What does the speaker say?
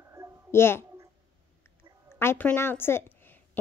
Yeah. I pronounce it.